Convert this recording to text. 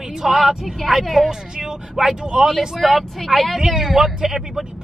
We talk, I post you, I do all this stuff, I big you up to everybody.